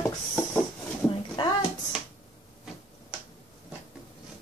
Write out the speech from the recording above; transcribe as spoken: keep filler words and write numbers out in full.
Like that.